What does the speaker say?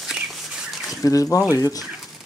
Теперь здесь балует.